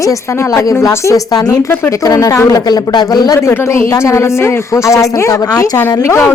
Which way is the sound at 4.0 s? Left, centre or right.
Left.